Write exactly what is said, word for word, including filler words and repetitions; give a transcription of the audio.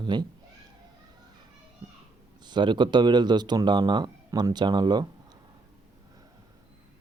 సరికొత్త వీడియోలు తెస్తుంటా అన్న మన ఛానల్లో.